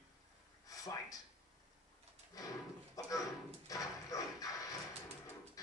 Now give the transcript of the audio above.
Fight!